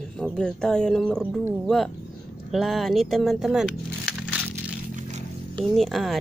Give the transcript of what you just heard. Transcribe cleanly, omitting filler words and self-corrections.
Mobil Tayo nomor 2. Lah, ini teman-teman. Ini.